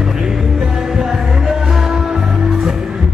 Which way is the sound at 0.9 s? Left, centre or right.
Centre.